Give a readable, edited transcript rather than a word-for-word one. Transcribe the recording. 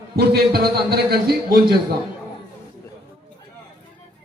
పూర్తి అయిన తర్వాత అందరం కలిసి భోంచేద్దాం.